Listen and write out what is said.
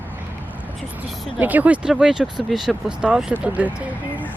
Хочу здесь сюда. Якихось травичок собі ще поставте туди.